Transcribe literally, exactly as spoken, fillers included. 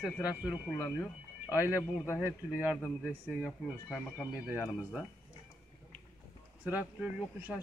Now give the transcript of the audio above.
Traktörü kullanıyor. Aile burada, her türlü yardımı, desteği yapıyoruz. Kaymakam Bey de yanımızda. Traktör yokuş.